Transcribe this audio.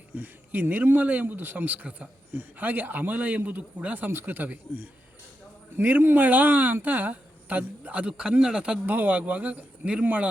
ಈ ನಿರ್ಮಲ ಎಂಬುದು ಸಂಸ್ಕೃತ, ಹಾಗೆ ಅಮಲ ಎಂಬುದು ಕೂಡ ಸಂಸ್ಕೃತವೇ. ನಿರ್ಮಳ ಅಂತ ಅದು ಕನ್ನಡ ತದ್ಭವವಾಗುವಾಗ ನಿರ್ಮಳ.